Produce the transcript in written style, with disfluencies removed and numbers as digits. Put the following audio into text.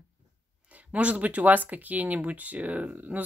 Может быть, у вас какие-нибудь, ну,